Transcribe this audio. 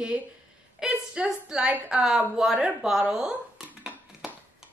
It's just like a water bottle.